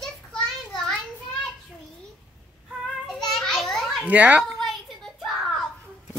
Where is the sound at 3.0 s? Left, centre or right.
Centre.